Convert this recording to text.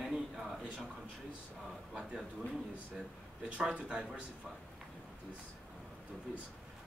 Many Asian countries, what they are doing is that they try to diversify, the risk.